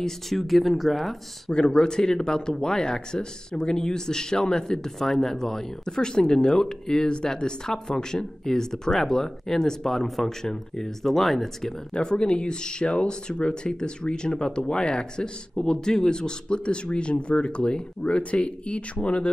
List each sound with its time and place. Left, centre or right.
0.3 s speech: centre
1.5 s speech: left
4.9 s speech: centre
11.9 s speech: left